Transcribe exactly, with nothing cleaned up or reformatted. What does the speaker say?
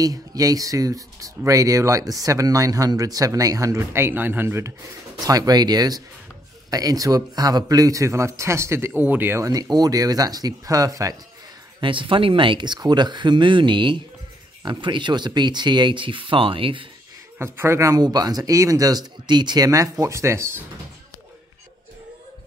Yaesu radio like the seven nine hundred, seven eight hundred, eight nine hundred type radios into a, have a Bluetooth, and I've tested the audio, and the audio is actually perfect. Now it's a funny make, it's called a Humunii. I'm pretty sure it's a B T eighty-five. Has programmable buttons and even does D T M F. Watch this.